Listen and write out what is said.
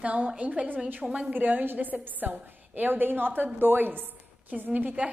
Então, infelizmente, foi uma grande decepção. Eu dei nota 2, que significa